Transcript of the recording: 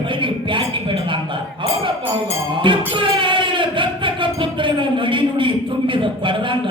ಹಳ್ಳಿ ಪ್ಯಾಟಿ ಬಿಡದಂಗ. ಹೌದಪ್ಪ, ಹೌದು. ಕಿತ್ತೂರ ನಾಡಿನ ದತ್ತಕ ಪುತ್ರನ ನಡಿನುಡಿ ತುಂಬಿದ ಕೊಡದಂಗ.